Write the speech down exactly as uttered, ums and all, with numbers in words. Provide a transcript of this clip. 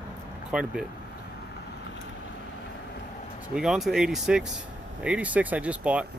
Quite a bit. So we go on to the eighty-six. The eighty-six I just bought.